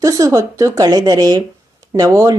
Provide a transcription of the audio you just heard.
ತುಸು ಹೊತ್ತು ಕಳೆದರೆ.